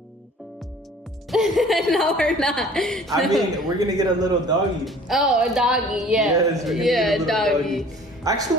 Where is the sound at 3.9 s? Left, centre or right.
Centre.